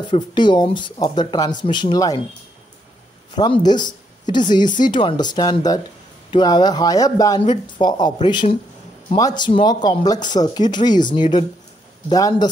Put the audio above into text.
50 ohms of the transmission line. From this, it is easy to understand that to have a higher bandwidth for operation, much more complex circuitry is needed than the